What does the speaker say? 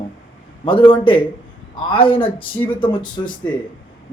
మధురం అంటే ఆయన జీవితము చూస్తే.